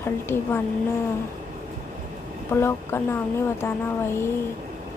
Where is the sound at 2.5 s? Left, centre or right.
Centre.